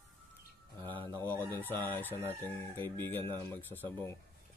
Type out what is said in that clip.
Nakuha ko dun sa isa nating kaibigan na magsasabong.